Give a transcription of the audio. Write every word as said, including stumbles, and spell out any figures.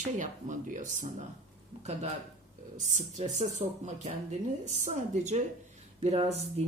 Şey yapma diyor sana. Bu kadar strese sokma kendini. Sadece biraz